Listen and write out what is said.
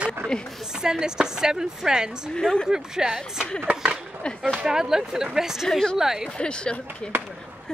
Send this to 7 friends, no group chats, or bad luck for the rest of your life. Show the camera.